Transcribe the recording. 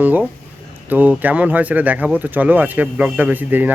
তো কেমন হয় সেটা দেখাবো। তো চলো আজকে ব্লগটা বেশি দেরি না।